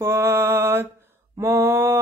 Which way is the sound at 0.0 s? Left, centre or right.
Right.